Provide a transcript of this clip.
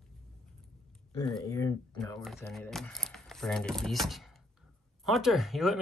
You're not worth anything. Branded Beast. Haunter, you let me.